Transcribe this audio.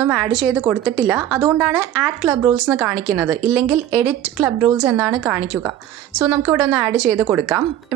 Add ചെയ്ത് കൊടുത്തിട്ടില്ല, അതുകൊണ്ടാണ് add club rules എന്ന് കാണിക്കുന്നത്. ഇല്ലെങ്കിൽ edit club rules എന്നാണ് കാണിക്കുക. സോ നമുക്കിവിടെ ഒന്ന് ആഡ് ചെയ്ത് കൊടുക്കാം.